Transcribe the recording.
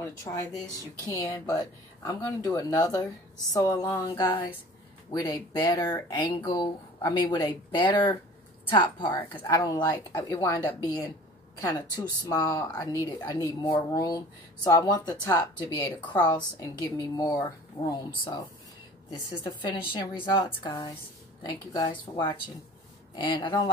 Want to try this, you can, but I'm going to do another sew along, guys, with a better angle. I mean, with a better top part, because I don't like it wind up being kind of too small. I need more room. So I want the top to be able to cross and give me more room. So this is the finishing results, guys. Thank you guys for watching. And I don't